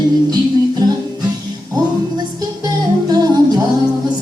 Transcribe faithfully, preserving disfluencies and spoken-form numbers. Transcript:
Рідний край, область південна, благо.